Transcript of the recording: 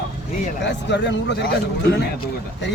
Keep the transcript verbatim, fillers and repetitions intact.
காசு வரல, நூறுரூவா கறி காசு கொடுத்துருக்கேன்.